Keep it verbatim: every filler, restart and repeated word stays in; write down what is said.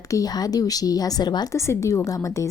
की ह्या दिवशी ह्या सर्वार्थ सिद्धी योगामध्ये.